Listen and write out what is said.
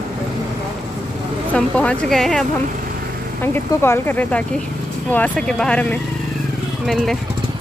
तो हम पहुंच गए हैं। अब हम अंकित को कॉल कर रहे हैं ताकि वो आ सके बाहर हमें मिल ले।